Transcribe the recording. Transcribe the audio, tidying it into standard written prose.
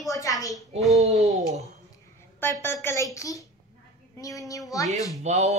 Watch आ गई। ओ purple colour की new new watch. ये वाओ।